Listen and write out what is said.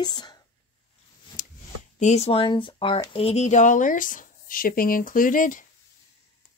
These ones are $80, shipping included.